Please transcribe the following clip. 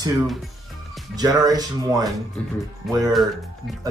To Generation 1, where